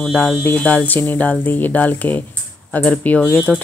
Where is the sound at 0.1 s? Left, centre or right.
Centre.